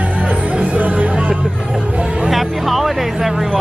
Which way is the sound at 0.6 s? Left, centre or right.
Right.